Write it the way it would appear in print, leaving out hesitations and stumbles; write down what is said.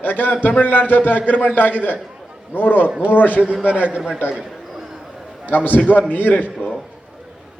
ಯಾಕೆಂದ್ರೆ ತಮಿಳ್ನಾಡು ಜೊತೆ ಅಗ್ರಿಮೆಂಟ್ ಆಗಿದೆ, 100 ವರ್ಷದಿಂದನೇ ಅಗ್ರಿಮೆಂಟ್ ಆಗಿದೆ. ನಮ್ಗೆ ಸಿಗೋ ನೀರೆಷ್ಟು?